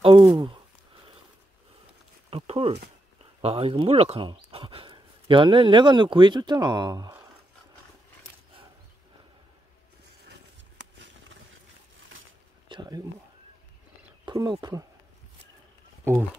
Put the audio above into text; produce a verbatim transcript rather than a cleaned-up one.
어우, 아, 풀. 아, 이거 몰락하노. 야, 내, 내가 너 구해줬잖아. 자, 이거 뭐, 풀 먹어, 풀. 오.